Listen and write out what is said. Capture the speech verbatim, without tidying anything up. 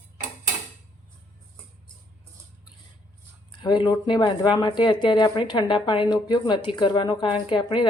હવે લોટને બાંધવા માટે અત્યારે આપણે ઠંડા પાણીનો ઉપયોગ નથી કરવાનો, કારણ કે આપણે